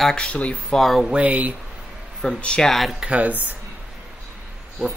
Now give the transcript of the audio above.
Actually far away from Chad, because we're